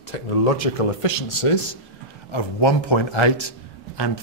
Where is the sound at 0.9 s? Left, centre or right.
Left.